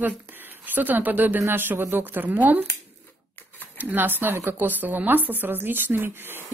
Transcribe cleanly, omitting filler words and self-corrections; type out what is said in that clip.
Что-то наподобие нашего Доктор Мом на основе кокосового масла с различными.